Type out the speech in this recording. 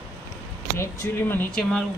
એકચ્યુઅલીમાં નીચે મારું.